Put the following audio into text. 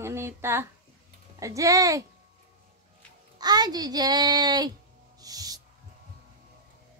Anita. Ajay! Ah, JJ! Shh!